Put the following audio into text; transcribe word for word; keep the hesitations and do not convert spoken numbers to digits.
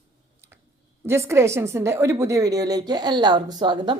ജസ് ക്രിയേഷൻസിന്റെ ഒരു പുതിയ വീഡിയോയിലേക്ക് എല്ലാവർക്കും സ്വാഗതം.